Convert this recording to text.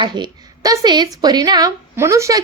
आहे. तसेच परिणाम मनुष्याच्या.